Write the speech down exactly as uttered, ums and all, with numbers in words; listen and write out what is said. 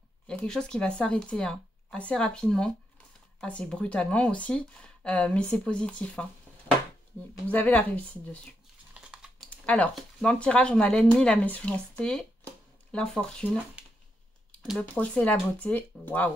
Il y a quelque chose qui va s'arrêter, hein, assez rapidement, assez brutalement aussi, euh, mais c'est positif. Hein. Vous avez la réussite dessus. Alors, dans le tirage, on a l'ennemi, la méchanceté, l'infortune, le procès, la beauté. Waouh!